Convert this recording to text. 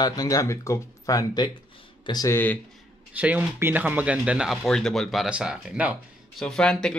Lahat ng gamit ko, Fantech. Kasi siya yung pinakamaganda na affordable para sa akin. Now, so Fantech.